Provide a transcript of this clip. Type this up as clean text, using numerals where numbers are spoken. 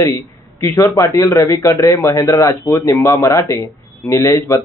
Kishore Patil, Ravi Kadre, Mahendra Rajput, Nimba Marathe, Nilesh.